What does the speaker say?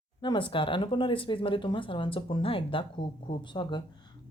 नमस्कार, अन्नपूर्णा रेसिपीजमध्ये तुम्हा सर्वांचं पुन्हा एकदा खूप खूप स्वागत.